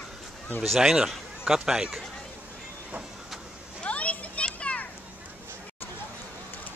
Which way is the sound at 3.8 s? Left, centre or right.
Left.